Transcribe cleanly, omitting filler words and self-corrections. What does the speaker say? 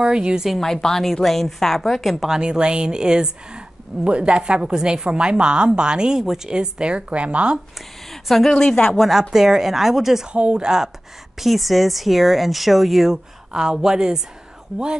Using my Bonnie Lane fabric, and Bonnie Lane is, that fabric was named for my mom, Bonnie, which is their grandma. So I'm going to leave that one up there, and I will just hold up pieces here and show you what is